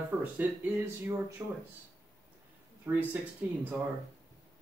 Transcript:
1st. It is your choice. 3 16s are.